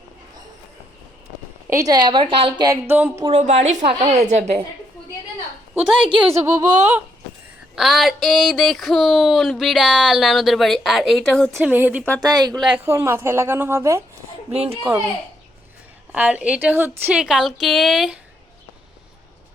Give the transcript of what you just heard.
এইটাই আবার কালকে একদম পুরো বাড়ি ফাঁকা হয়ে যাবে। কোথায় কি হয়েছে বুবু? আর এই দেখুন বিড়াল নানুদের বাড়ি। আর এইটা হচ্ছে মেহেদি পাতা, এগুলো এখন মাথায় লাগানো হবে, ব্লিন্ড করব। আর এটা হচ্ছে কালকে।